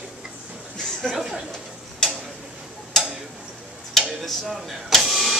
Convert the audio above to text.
Go for it. Let's play this song now.